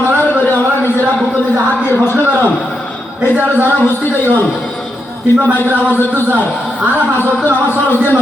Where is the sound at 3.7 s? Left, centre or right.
Left.